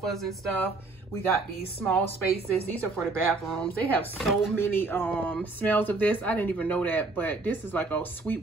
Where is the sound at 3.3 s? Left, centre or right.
Centre.